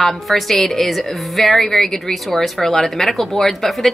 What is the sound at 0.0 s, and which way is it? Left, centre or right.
A woman's voice, centre.